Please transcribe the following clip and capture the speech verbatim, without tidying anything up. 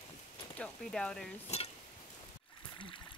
Don't be doubters.